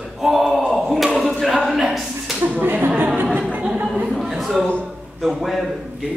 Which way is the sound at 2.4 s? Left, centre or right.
Right.